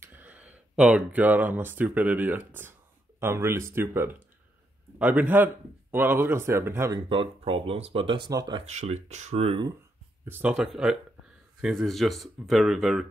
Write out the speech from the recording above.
Oh god, I'm a stupid idiot. I'm really stupid. I've been having, well, I was gonna say I've been having bug problems, but that's not actually true. It's not like since it's just very, very